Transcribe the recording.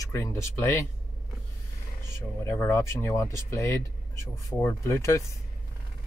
Screen display, so whatever option you want displayed. So Ford Bluetooth.